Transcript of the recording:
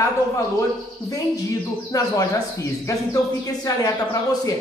Ao valor vendido nas lojas físicas. Então fica esse alerta para você.